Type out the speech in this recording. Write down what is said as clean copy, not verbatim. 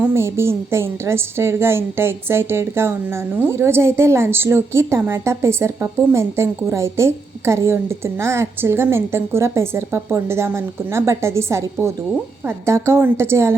Maybe ఇంత ఇంట్రెస్టెడ్గా, ఇంత ఎక్సైటెడ్గా ఉన్నాను. ఈరోజు అయితే లంచ్లోకి టమాటా పెసరపప్పు మెంతం కూర అయితే కర్రీ వండుతున్నా. యాక్చువల్గా మెంతం కూర పెసరపప్పు వండుదాం అనుకున్నా, బట్ అది సరిపోదు. పద్దాకా వంట చేయాలంటే.